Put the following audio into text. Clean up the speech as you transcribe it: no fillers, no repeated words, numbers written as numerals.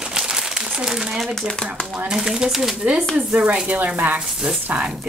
Looks like we may have a different one. I think this is the regular Max this time.